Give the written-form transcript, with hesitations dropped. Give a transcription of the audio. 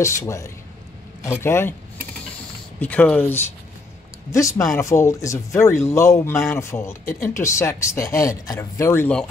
This way, okay? Because this manifold is a very low manifold. It intersects the head at a very low